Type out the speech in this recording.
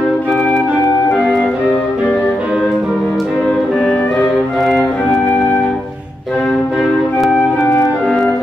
(no speech)